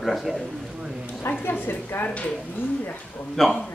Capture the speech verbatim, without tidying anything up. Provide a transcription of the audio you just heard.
Plaza. Hay que acercar bebidas, comida. No.